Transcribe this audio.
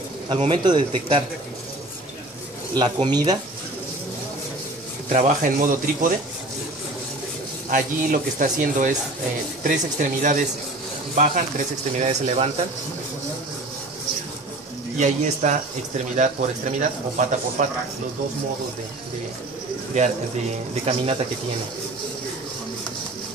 Al momento de detectar la comida, trabaja en modo trípode. Allí lo que está haciendo es tres extremidades bajan, tres extremidades se levantan. Y ahí está extremidad por extremidad o pata por pata, los dos modos de caminata que tiene.